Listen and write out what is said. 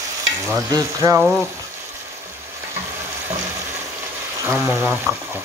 Va dikhlja ult, samo lanka.